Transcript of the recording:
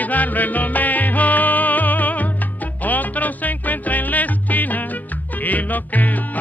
Cuidarlo es lo mejor. Otro se encuentra en la esquina y lo que.